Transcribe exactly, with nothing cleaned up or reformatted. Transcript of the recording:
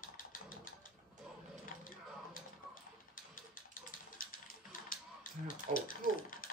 Oh, no.